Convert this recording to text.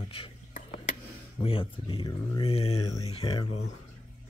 We have to be really careful.